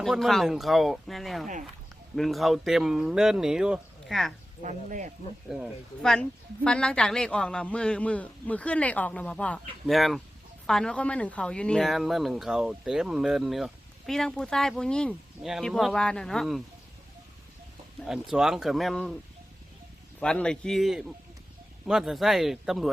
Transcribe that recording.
คนมานึ่งข้าว นั่นแล้ว นึ่งข้าวเต็มเดิ่นนี่อยู่ ค่ะ ฝันแรกเนาะ เออ ฝันหลังจากเลขออกเนาะ มื้อคืนเลขออกเนาะบ่พ่อ แม่น ฝันว่าคนมานึ่งข้าวอยู่นี่ แม่น มานึ่งข้าวเต็มเดิ่นอยู่ มีทั้งผู้ชายผู้หญิง แม่น ที่พ่อว่าน่ะเนาะ อันสองก็แม่นฝันได้ขี่มอเตอร์ไซค์ตำรวจ